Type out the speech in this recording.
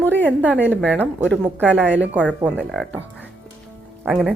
മുറി എന്താണേലും വേണം, ഒരു മുക്കാലായാലും കുഴപ്പമൊന്നുമില്ല കേട്ടോ. അങ്ങനെ.